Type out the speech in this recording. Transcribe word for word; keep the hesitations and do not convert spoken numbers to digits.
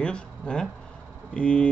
né? E